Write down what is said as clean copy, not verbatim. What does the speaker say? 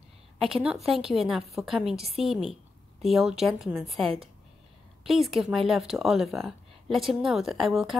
I cannot thank you enough for coming to see me, the old gentleman said. Please give my love to Oliver. Let him know that I will come.